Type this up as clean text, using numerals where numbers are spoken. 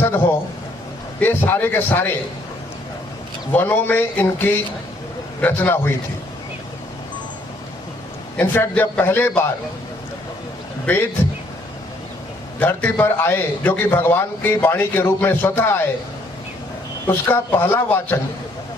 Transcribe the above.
हो, ये सारे के सारे वनों में इनकी रचना हुई थी। इनफैक्ट जब पहले बार वेद धरती पर आए, जो कि भगवान की वाणी के रूप में स्वतः आए, उसका पहला वाचन।